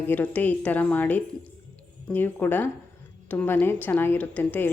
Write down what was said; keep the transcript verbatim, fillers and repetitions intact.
ಆಗಿರುತ್ತೆ. ಈ ಥರ ಮಾಡಿ ನೀವು ಕೂಡ ತುಂಬಾ ಚೆನ್ನಾಗಿರುತ್ತೆ ಅಂತ.